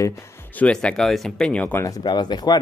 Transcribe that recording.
Su destacado desempeño con las Bravas de Juárez.